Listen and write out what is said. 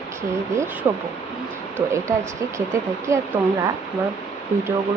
খেয়ে দিয়ে শোবো। তো এটা আজকে খেতে থাকি, আর তোমরা আমার ভিডিওগুলো।